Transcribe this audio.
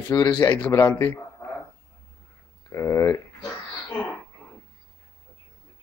Vloer is nie uitgebrand nie. Okay.